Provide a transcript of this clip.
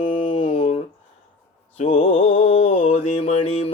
Jothimani.